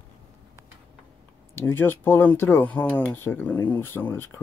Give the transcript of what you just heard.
You just pull them through. Hold on a second. Let me move some of this crap.